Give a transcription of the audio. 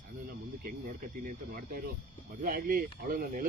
ನಾನು ಮುಂದಕ್ಕೆ ಹೆಂಗ್ ನೋಡ್ಕೊತೀನಿ ಅಂತ ಮಾಡ್ತಾ ಇರು. ಮದುವೆ ಆಗ್ಲಿ, ಅವಳನ್ನ.